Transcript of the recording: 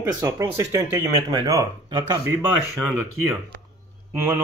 Pessoal, para vocês terem um entendimento melhor, eu acabei baixando aqui, ó, um manual.